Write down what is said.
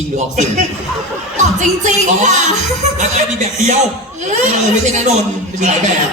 หรือออกสื่อ ตอบจริงๆค่ะ อาอายมีแบบเดียวเออไม่ใช่ณนนท์มีหลายแบบ